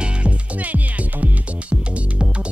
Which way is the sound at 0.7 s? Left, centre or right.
Right.